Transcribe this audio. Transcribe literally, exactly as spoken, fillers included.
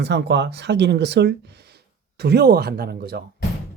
사람과 사귀는 것을 두려워한다는 거죠.